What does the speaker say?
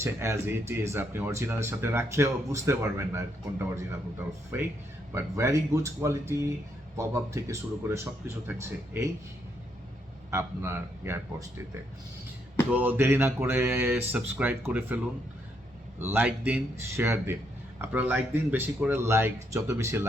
As it is, আপনি অরিজিনালের সাথে রাখলেও বুঝতে পারবেন না কোনটা অরিজিনাল, কোনটা fake, but very good quality. Pop up থেকে শুরু করে সব কিছু থাকছে এই আপনার এয়ারপডসটিতে। তো দেরি না করে সাবস্ক্রাইব করে ফেলুন, লাইক দিন, শেয়ার দিন। আপনারা লাইক দিন বেশি করে, লাইক যত বেশি।